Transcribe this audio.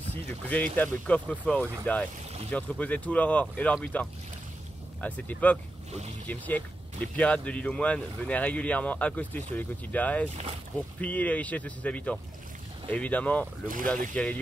Ici de véritables coffres-forts aux îles d'Arrée. Ils y entreposaient tout leur or et leur butin. À cette époque, au XVIIIe siècle, les pirates de l'île aux Moines venaient régulièrement accoster sur les côtes d'Arez pour piller les richesses de ses habitants. Évidemment, le moulin de Kerilion